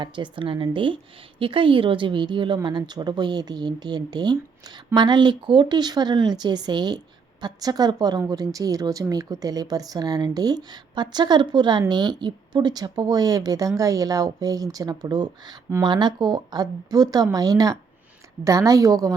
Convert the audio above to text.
చేస్తున్నానండి. ఇక ఈరోజు వీడియోలో మనం చూడబోయేది ఏంటి అంటే, మనల్ని కోటీశ్వరుల్ని చేసే పచ్చకర్పూరం గురించి ఈరోజు మీకు తెలియపరుస్తున్నానండి. పచ్చకర్పూరాన్ని ఇప్పుడు చెప్పబోయే విధంగా ఇలా ఉపయోగించినప్పుడు మనకు అద్భుతమైన ధనయోగం.